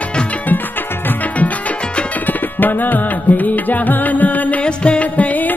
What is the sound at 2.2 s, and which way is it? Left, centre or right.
Music, left.